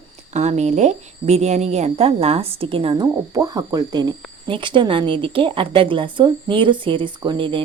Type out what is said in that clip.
ಆಮೇಲೆ ಬಿರಿಯಾನಿಗೆ ಅಂತ ಲಾಸ್ಟಿಗೆ ನಾನು ಉಪ್ಪು ಹಾಕ್ಕೊಳ್ತೇನೆ. ನೆಕ್ಸ್ಟ್ ನಾನು ಇದಕ್ಕೆ ಅರ್ಧ ಗ್ಲಾಸು ನೀರು ಸೇರಿಸ್ಕೊಂಡಿದ್ದೇನೆ.